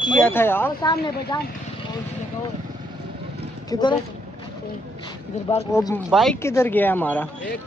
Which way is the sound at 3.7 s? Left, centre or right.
Centre.